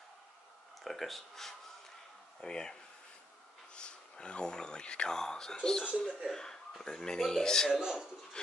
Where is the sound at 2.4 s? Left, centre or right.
Centre.